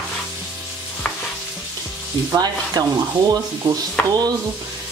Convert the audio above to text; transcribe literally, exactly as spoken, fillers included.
E vai ficar um arroz gostoso.